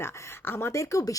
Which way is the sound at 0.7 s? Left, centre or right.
Left.